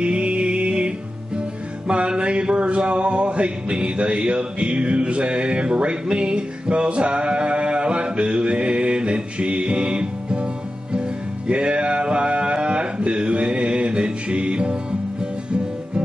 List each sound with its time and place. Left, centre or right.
0.0 s music: right